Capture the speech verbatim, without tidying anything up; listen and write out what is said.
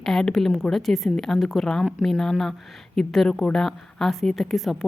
Ad film కూడా చేసింది. అందుకు రామ్, మీ నాన్న ఇద్దరు కూడా ఆ సీతకి సపోర్ట్.